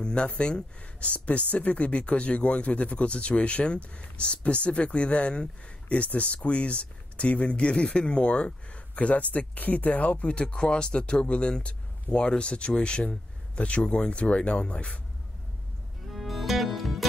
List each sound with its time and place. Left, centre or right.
0.0 s speech: left
16.1 s music: centre